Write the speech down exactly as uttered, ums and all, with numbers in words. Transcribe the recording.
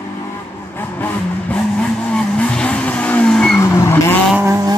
(no speech)